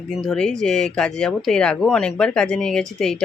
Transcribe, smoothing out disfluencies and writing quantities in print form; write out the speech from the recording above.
দিন ধরেই যে কাজে যাব, তো এর আগেও অনেকবার কাজে নিয়ে গেছি, তো এইটা।